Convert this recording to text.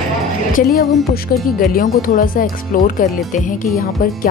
चलिए अब हम पुष्कर की गलियों को थोड़ा सा एक्सप्लोर कर लेते हैं कि यहाँ पर क्या।